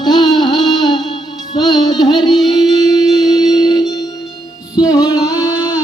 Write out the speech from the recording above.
सधरी सोहळा.